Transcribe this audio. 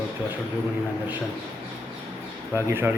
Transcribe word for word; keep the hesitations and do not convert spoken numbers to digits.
ચોસઠ જોગણીના દર્શન. ભાગ્યશાળી.